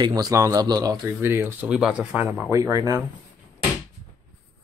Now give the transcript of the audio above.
Taking much long to upload all three videos, so we about to find out my weight right now.